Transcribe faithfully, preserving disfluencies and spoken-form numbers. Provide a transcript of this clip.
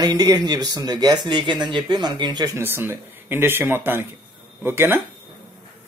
Indication చూపిస్తుంది, gas leak అయిందని చెప్పి మనకి ఇన్స్ట్రక్షన్ ఇస్తుంది ఇండస్ట్రీ మొత్తానికి. ఓకేనా?